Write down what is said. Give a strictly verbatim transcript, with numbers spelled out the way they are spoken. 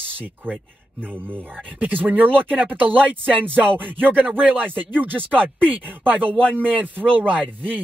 Secret no more. Because when you're looking up at the lights, Enzo, you're gonna realize that you just got beat by the one-man thrill ride, the